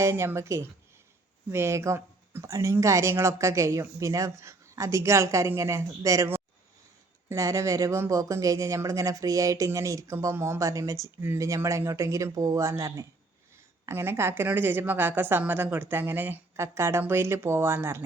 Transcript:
ഞമ്മക്കേ വേഗം പണിയും കാര്യങ്ങളൊക്കെ കഴിയും. പിന്നെ അധികം ആൾക്കാരിങ്ങനെ വരവും എല്ലാവരും വരവും പോക്കും കഴിഞ്ഞ് നമ്മളിങ്ങനെ ഫ്രീ ആയിട്ട് ഇങ്ങനെ ഇരിക്കുമ്പോൾ മോൻ പറയും, നമ്മളെങ്ങോട്ടെങ്കിലും പോവാന്ന് പറഞ്ഞ്. അങ്ങനെ കാക്കനോട് ചോദിച്ചപ്പോൾ കാക്ക സമ്മതം കൊടുത്ത്. അങ്ങനെ കക്കാടംപൊയിലിൽ പോവാന്ന് പറഞ്ഞു.